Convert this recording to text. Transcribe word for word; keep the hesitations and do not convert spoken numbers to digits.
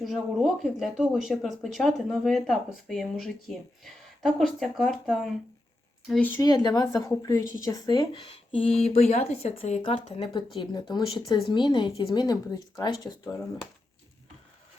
Вже уроків для того, щоб розпочати новий етап у своєму житті. Також ця карта віщує для вас захоплюючі часи, і боятися цієї карти не потрібно, тому що це зміни, і ці зміни будуть в кращу сторону.